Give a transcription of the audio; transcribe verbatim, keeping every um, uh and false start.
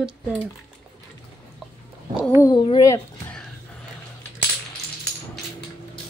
There. Oh, rip.